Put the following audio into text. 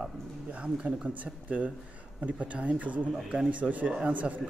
Wir haben keine Konzepte und die Parteien versuchen auch gar nicht, solche ernsthaften